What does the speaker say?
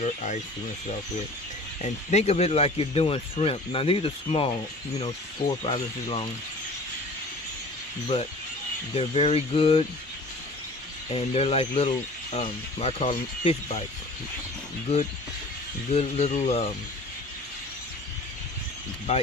Ice to rinse it off with. And think of it like you're doing shrimp. Now these are small, you know, 4 or 5 inches long, but they're very good, and they're like little, I call them fish bites. Good little bite.